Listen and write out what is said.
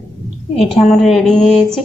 ଏଇଠି ଆମର ରେଡ଼ି ହେଇଯାଇଛି।